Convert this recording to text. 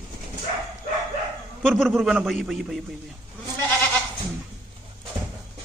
பொறு பொறு பொறு, வேணாம், பைய பைய பைய பைய.